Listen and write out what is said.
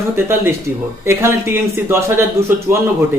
43টি vote. এখানে TMC 10,254 ভোটে।